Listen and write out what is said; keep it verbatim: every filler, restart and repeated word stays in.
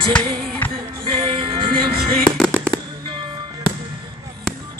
David played and it pleased the Lord. You.